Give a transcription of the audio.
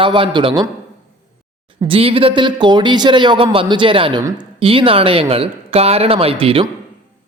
തുടങ്ങും. ജീവിതത്തിൽ കോടീശ്വര യോഗം വന്നുചേരാനും ഈ നാണയങ്ങൾ കാരണമായി തീരും.